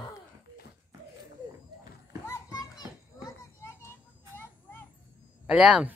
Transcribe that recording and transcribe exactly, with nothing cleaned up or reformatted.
Allá.